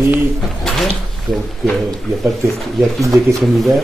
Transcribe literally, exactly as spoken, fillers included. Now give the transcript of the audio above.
Donc, euh, il y a pas de question. Y a-t-il des questions ouvertes?